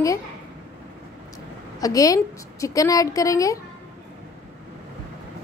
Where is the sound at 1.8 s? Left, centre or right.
Centre.